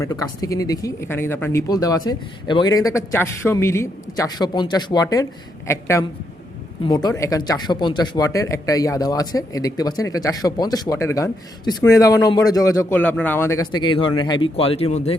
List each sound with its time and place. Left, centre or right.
0.0 s a man's voice: centre